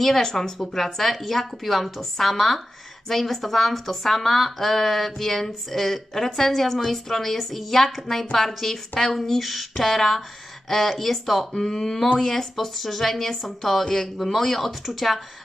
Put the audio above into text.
Nie weszłam w współpracę, ja kupiłam to sama, zainwestowałam w to sama, więc recenzja z mojej strony jest jak najbardziej w pełni szczera. Jest to moje spostrzeżenie, są to jakby moje odczucia.